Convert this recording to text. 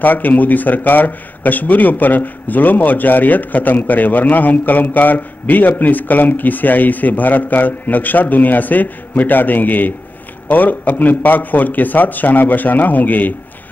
था कि मोदी सरकार कश्मीरियों पर जुल्म और जारियत ख़त्म करे, वरना हम कलमकार भी अपनी इस कलम की स्याही से भारत का नक्शा दुनिया से मिटा देंगे और अपने पाक फ़ौज के साथ शाना बशाना होंगे।